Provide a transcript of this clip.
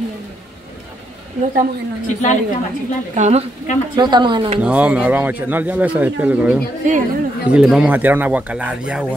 No estamos en los Chiflales, cama, chiflales. Cama. No estamos en los No, mejor vamos a echar. No, el diablo esa despierta, creo yo. Sí, el diablo. Y si le vamos a tirar una guacalada de agua.